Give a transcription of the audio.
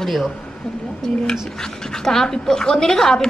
കാപ്പി ഒന്നിന് കാപ്പി.